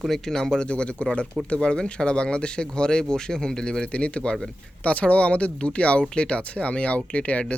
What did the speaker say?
কোনো একটি নাম্বারে যোগাযোগ করে অর্ডার করতে পারবেন। সারা বাংলাদেশে ঘরে বসে হোম ডেলিভারিতে নিতে পারবেন। তাছাড়াও আমাদের দুটি আউটলেট আছে। আমি আউটলেটের অ্যাড্রেস।